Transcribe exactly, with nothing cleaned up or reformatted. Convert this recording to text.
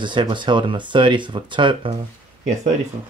As I said, was held on the thirtieth of October. Uh, yeah, thirtieth of